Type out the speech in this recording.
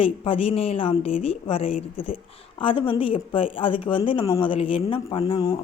17ஆம் தேதி வர இருக்குது. அது வந்து எப்போ, அதுக்கு வந்து நம்ம முதல்ல என்ன பண்ணணும்?